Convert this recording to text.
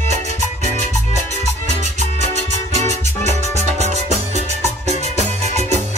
(no speech)